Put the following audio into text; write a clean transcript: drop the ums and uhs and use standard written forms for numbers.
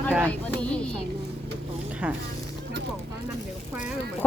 อร่อยกว่านี้อีก ค่ะ แม่ของก็นำเดี๋ยวแควเหมือน